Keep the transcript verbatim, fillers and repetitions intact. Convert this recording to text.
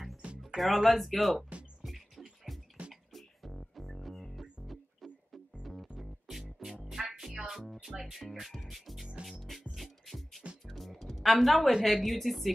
Girl, let's go. I feel like I'm done with her beauty secret.